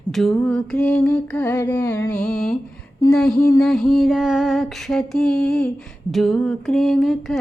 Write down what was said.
ডুক্রিং করণে নহি নহি রক্ষতি ডুক্রিং।